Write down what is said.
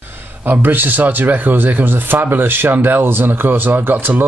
On Bridge Society Records, here comes the fabulous Shandells, and of course I've Got to Love.